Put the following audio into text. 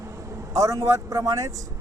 औरंगाबादप्रमाणेच.